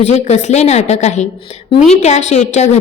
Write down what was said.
तुझे कसले नाटक आहे? मी त्या शेठच्या घरी.